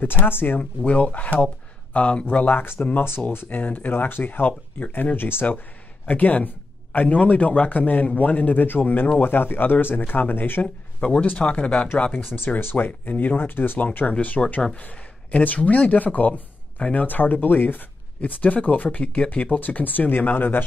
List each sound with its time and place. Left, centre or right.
0.2 s speech: left
0.6 s speech: left
5.1 s speech: left
6.0 s speech: left
11.1 s speech: left
12.1 s speech: left
13.4 s speech: left
14.0 s speech: centre
14.8 s speech: left